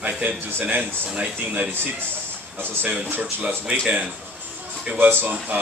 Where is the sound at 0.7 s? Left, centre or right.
Right.